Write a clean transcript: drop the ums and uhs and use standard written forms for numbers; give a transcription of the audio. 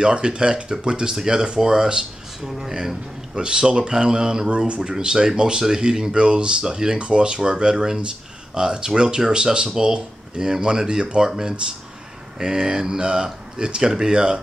Architect to put this together for us. Solar and with solar panel on the roof, which we can save most of the heating bills, the heating costs for our veterans. It's wheelchair accessible in one of the apartments, and it's going to be a